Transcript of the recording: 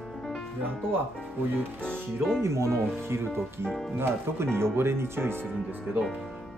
で、あとはこういう白いものを切る時が特に汚れに注意するんですけど。